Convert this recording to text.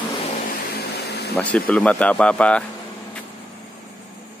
Masih belum ada apa-apa.